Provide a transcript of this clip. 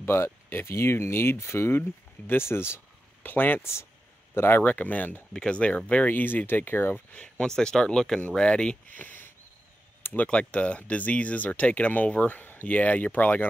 But if you need food, this is plants that I recommend because they are very easy to take care of. Once they start looking ratty, look like the diseases are taking them over, yeah, you're probably going